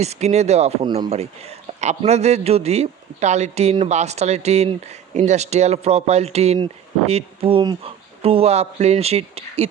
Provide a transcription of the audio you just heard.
স্ক্রিনে দেওয়া ফোন নাম্বারে। আপনাদের যদি টালিটিন, বাস টালিটিন, industrial profile tin, hit পুম, টুয়া, plane sheet.